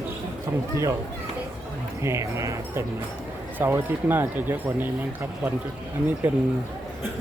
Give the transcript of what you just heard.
ท่องเที่ยว แห่มาเต็มเลยเสาร์อาทิตย์น่าจะเยอะกว่านี้มั้งครับวันหยุดอันนี้เป็น